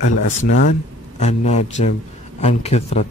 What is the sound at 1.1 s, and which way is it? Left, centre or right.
A man's voice, left.